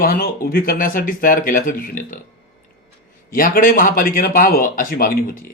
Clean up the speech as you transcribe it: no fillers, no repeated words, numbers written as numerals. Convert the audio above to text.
वाहनं उभी करण्यासाठीच तयार केल्याचं दिसून येतं. याकडे महापालिकेनं पाहावं अशी मागणी होती.